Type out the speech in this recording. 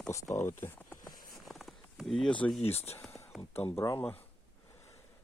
Поставити. І є заїзд. От там брама.